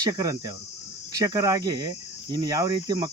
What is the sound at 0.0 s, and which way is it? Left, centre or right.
Cricket, centre.